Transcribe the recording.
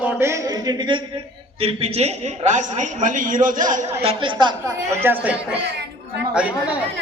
తోటి ఇంటింటికి తిరిపించి రాసి మళ్ళీ ఈ రోజే తప్పిస్తాను, వచ్చేస్తాయి. అది.